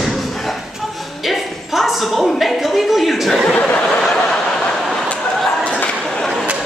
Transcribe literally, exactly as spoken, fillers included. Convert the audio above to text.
If possible, make a legal U-turn.